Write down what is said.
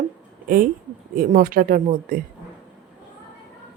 এই মশলাটার মধ্যে।